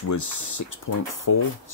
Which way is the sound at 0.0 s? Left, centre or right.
Left.